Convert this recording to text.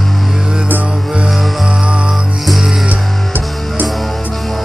You don't belong here no more.